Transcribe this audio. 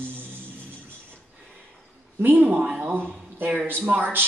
Meanwhile, there's March.